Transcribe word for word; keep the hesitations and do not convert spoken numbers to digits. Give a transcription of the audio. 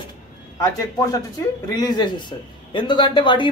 ఆ check post వచ్చేసి release చేసేస్తుంది. ఎందుకంటే వాటికి.